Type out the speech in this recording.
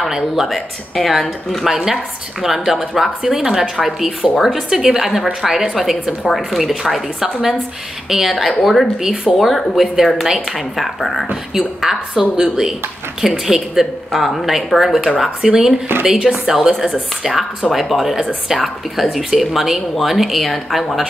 And I love it. And my next, when I'm done with Roxylean, I'm gonna try B4 just to give it, I've never tried it, so I think it's important for me to try these supplements. And I ordered B4 with their nighttime fat burner. You absolutely can take the night burn with the Roxylean. They just sell this as a stack, so I bought it as a stack because you save money, one, and I wanna